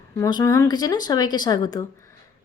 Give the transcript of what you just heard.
মৌসুমি home কিচেনে সবাইকে স্বাগত।